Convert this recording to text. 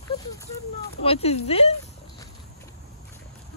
What is this?